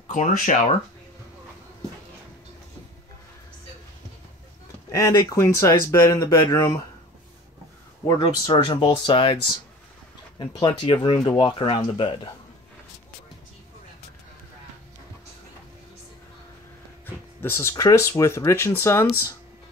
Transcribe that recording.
Corner shower. And a queen size bed in the bedroom. Wardrobe storage on both sides. And plenty of room to walk around the bed. This is Chris with Rich & Sons.